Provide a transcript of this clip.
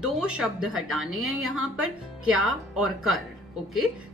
दो शब्द हटाने हैं यहाँ पर, क्या और कर, ओके।